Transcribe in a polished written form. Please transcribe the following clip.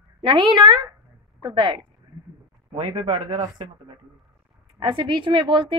नहीं ना तो बैठ। वहीं पे बैठ जा, रास्ते मत बैठिए। ऐसे बीच में बोलते।